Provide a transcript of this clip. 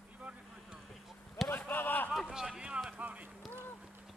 Výborne, Fojto. Nemáme fauly.